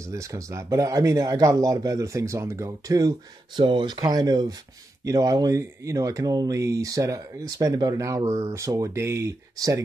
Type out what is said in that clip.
Of this, because of that. But I mean, I got a lot of other things on the go too. So it's kind of, you know, I can only spend about an hour or so a day setting